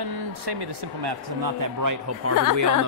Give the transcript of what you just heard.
Save me the simple math because I'm not that bright, Hope Harvard. We all know.